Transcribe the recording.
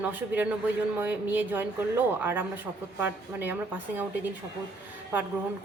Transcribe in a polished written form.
992 জন মেয়ে জয়েন করলো। আর আমরা শপথ পাঠ, মানে আমরা পাসিং আউটের দিন শপথ পাঠ গ্রহণ।